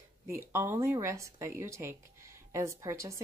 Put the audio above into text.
The only risk that you take is purchasing.